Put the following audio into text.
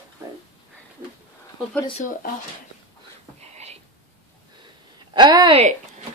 We'll put it so. Oh. Okay, ready? Alright.